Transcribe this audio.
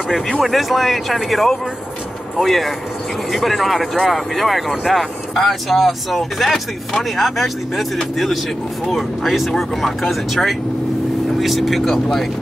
If you in this lane trying to get over, oh yeah, you better know how to drive, because your ass going to die. All right, you all, so it's actually funny. I've actually been to this dealership before. I used to work with my cousin Trey, and we used to pick up